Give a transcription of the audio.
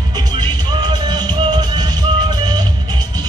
இப்படி போடு போடு போடு.